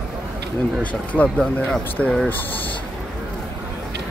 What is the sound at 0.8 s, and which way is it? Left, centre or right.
Speech, left.